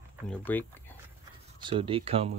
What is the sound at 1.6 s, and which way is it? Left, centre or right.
Speech, centre.